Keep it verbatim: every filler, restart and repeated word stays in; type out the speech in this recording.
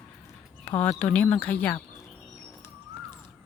พอตัวนี้มันขยับ